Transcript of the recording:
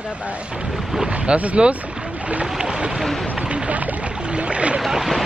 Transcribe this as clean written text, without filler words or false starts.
Dabei. Was ist los?